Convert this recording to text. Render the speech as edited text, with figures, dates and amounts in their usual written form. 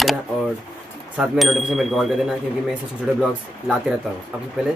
देना और साथ में नोटिफिकेशन बेल को ऑल कर देना, क्योंकि मैं ऐसे छोटे छोटे ब्लॉग्स लाते रहता हूँ। आपसे पहले।